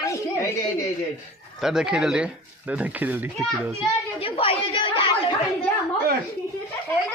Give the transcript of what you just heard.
ତାର ଦେଖେଇଦେଲି ଟିକେ, ଦେଖିଦେଲି ଟିକେ, ଦେଖିଦେଉଛି।